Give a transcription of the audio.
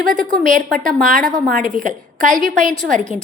20க்கும் மேற்பட்ட மாணவ மாணவிகள் கல்வி பயின்று வருகின்றனர்.